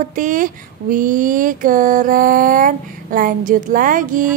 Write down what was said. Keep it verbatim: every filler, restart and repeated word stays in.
Putih. Wih, keren. Lanjut lagi.